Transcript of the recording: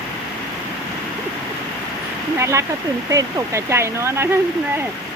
แม่รักก็ตื่นเต้นตกใจเนาะนะคะแม่